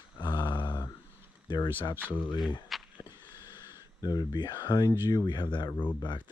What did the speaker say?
There is absolutely nobody behind you. We have that road back